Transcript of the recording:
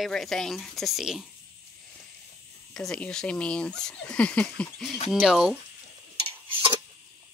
Favorite thing to see, because it usually means no.